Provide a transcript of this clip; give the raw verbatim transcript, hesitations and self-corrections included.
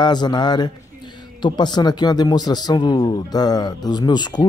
Na área. Tô passando aqui uma demonstração do, da, dos meus cursos.